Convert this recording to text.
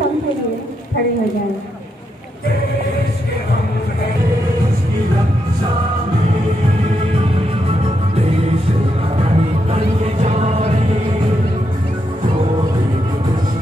के लिए खड़े हो जाएं।